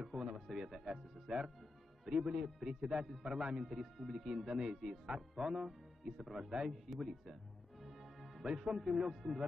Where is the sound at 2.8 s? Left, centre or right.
Right.